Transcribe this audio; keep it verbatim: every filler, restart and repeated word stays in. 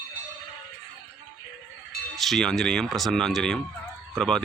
Sri Anjaneyam, Prasannanjaneyam, Prabha.